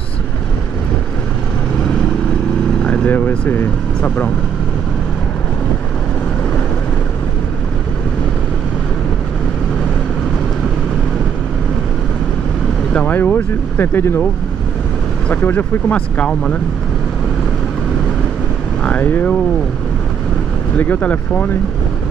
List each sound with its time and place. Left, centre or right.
2.8 s speech: centre
12.9 s speech: left
15.4 s speech: left
18.9 s speech: centre
20.7 s speech: centre